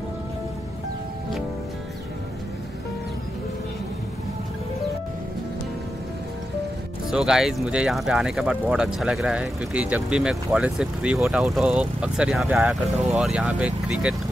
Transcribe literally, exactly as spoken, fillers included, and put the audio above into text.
So guys, मुझे यहाँ पे आने के बाद बहुत अच्छा लग रहा है, क्योंकि जब भी मैं कॉलेज से फ्री होता हूँ तो अक्सर यहाँ पे आया करता हूँ और यहाँ पे क्रिकेट।